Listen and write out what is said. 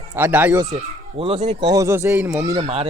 આ ડાયો છે, ઓલો છે ને કહો છો છે, એની મમ્મીને મારે.